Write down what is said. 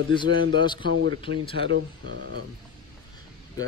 This van does come with a clean title. You